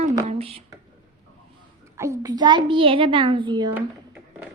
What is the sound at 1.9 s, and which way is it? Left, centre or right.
A child's voice, centre.